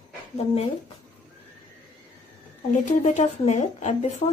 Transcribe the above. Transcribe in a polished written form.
The milk, a little bit of milk, and before